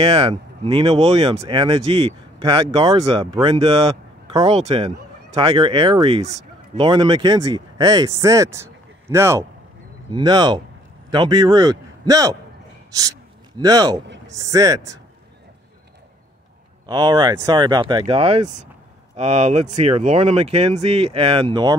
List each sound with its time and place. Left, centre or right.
0.0 s a man's voice: right
13.6 s speech: centre
16.8 s speech: centre